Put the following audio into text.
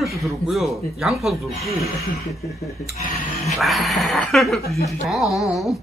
마늘도 들었고요. 양파도 들었고.